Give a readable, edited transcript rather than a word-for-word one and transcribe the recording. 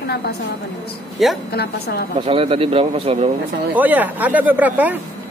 Kenapa pasal apa nih, Mas? Ya? Kenapa pasal apa? Pasalnya tadi berapa? Pasal berapa? Oh ya, ada beberapa.